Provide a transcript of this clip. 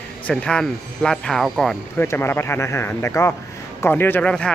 เซ็นทรัลลาดพร้าวก่อน เพื่อจะมารับประทานอาหาร แต่ก็ก่อนที่เราจะรับประทาน